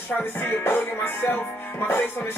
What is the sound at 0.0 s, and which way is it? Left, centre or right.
Music, left.